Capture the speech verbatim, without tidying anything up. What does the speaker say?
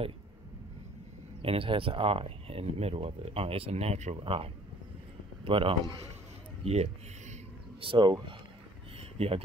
And it has an eye in the middle of it. Uh, it's a natural eye. But, um, yeah. So, yeah.